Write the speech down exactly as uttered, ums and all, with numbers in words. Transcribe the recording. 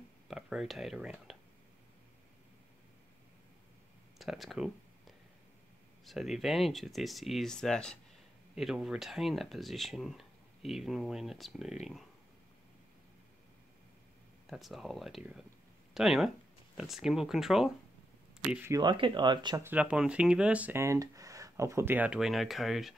but rotate around. So that's cool. So the advantage of this is that it'll retain that position even when it's moving. That's the whole idea of it. So anyway, that's the gimbal controller. If you like it, I've chucked it up on Thingiverse, and I'll put the Arduino code.